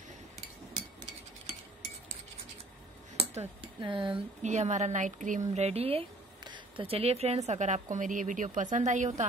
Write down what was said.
तो ये हमारा night cream ready है। तो चलिए फ्रेंड्स, अगर आपको मेरी ये वीडियो पसंद आई हो तो।